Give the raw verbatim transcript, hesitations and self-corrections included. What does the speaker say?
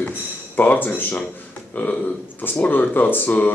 Pārdzimšana. Tas logo ir tāds.